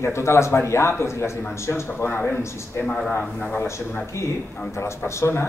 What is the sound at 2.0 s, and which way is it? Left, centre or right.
Speech, left.